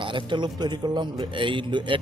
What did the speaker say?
আরেকটা লুপ তৈরি করলাম। এই এক